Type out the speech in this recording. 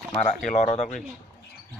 Marake loro to kuwi.